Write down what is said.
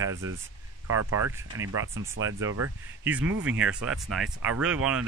Has his car parked and he brought some sleds over. He's moving here, so that's nice. I really wanted